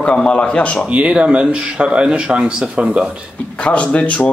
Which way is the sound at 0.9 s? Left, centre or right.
Right.